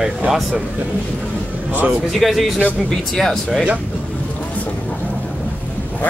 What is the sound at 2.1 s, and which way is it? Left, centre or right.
Speech, centre.